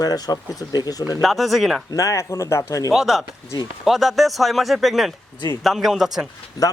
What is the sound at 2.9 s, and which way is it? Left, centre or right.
Speech, centre.